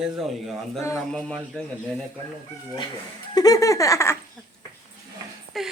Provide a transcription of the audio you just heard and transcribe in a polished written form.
చేద్దాం ఇక అందరు నమ్మమంటే ఇంకా నేను ఎక్కడ నుంచి పోను.